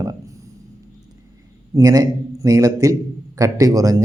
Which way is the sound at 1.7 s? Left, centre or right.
Centre.